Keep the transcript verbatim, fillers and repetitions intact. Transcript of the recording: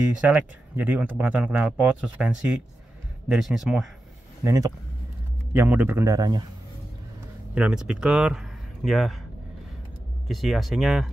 Select. Jadi untuk pengaturan knalpot, suspensi dari sini semua. Dan ini untuk yang mode berkendaranya. Dynamic speaker, dia kisi A C-nya.